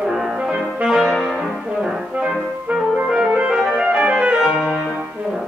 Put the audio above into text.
(no speech)